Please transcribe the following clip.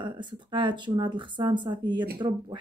صدقات وناض الخصام، صافي هي تضرب.